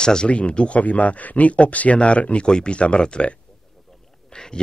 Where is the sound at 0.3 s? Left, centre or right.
Left.